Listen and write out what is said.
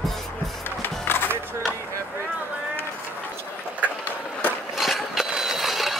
Literally every.